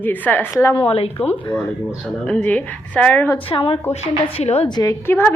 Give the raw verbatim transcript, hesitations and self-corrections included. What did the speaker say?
জি sir, আসসালামু আলাইকুম। ওয়ালাইকুম আসসালাম। জি স্যার, হচ্ছে আমার কোশ্চেনটা ছিল যে কিভাবে